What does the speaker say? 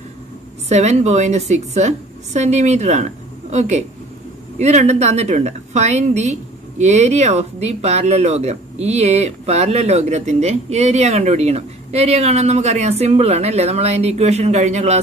7.6 centimetre ആണ്. Okay, ഇത് രണ്ടും തന്നിട്ടുണ്ട്. Find the area of the parallelogram. ഈ പാരലലോഗ്രത്തിന്റെ ഏരിയ കണ്ടുപിടിക്കണം. ഏരിയ കാണാൻ നമുക്കറിയാം, സിമ്പിൾ ആണ് അല്ലേ? നമ്മൾ അതിന്റെ ഇക്വേഷൻ കഴിഞ്ഞ ക്ലാസ്.